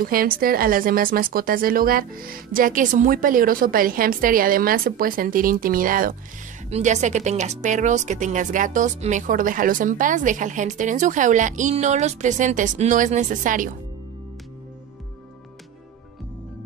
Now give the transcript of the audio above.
Hámster a las demás mascotas del hogar, ya que es muy peligroso para el hámster y además se puede sentir intimidado. Ya sea que tengas perros, que tengas gatos, mejor déjalos en paz, deja al hámster en su jaula y no los presentes, no es necesario.